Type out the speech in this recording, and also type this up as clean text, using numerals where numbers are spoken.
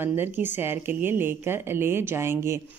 समंदर की सैर के लिए लेकर ले जाएंगे।